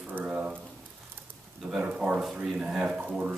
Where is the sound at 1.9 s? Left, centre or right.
Centre.